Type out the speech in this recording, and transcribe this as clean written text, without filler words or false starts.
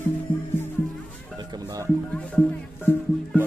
Мынакей, мына.